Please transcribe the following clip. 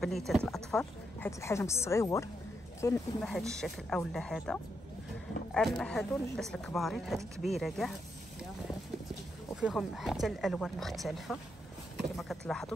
بنيتات الأطفال حيت الحجم الصغيور كاين اما هذا الشكل او لا هذا. اما هادو الناس الكبارين، هاد كبيرة كاع، وفيهم حتى الألوان مختلفة كما كتلاحظوا.